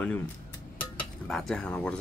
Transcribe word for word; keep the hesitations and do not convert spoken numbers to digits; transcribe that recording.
अनि भात चाहिँ खानुपर्छ।